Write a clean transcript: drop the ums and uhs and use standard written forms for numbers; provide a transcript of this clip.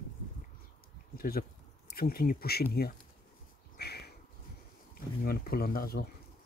There's something you push in here, and you want to pull on that as well.